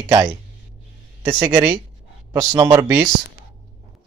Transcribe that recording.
इकाइ। त्यसैगरी प्रश्न नम्बर 20।